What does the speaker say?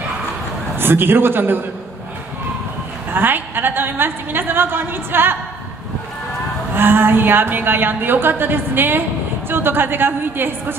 鈴木ひろ子ちゃんでございます。はい、改めまして皆様こんにちは。はい、雨が止んでよかったですね。ちょっと風が吹いて少し。